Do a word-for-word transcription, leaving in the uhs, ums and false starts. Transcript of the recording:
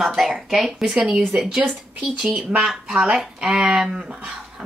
Not there, okay? I'm just going to use the Just Peachy Matte Palette. Um, I'm